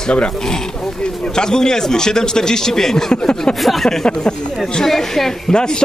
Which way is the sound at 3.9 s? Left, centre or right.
Centre.